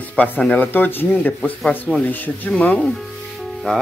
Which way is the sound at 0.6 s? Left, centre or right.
Left.